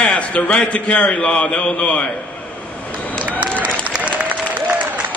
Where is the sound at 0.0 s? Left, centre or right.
Left.